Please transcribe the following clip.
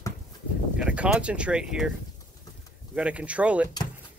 Gotta concentrate here. We gotta control it.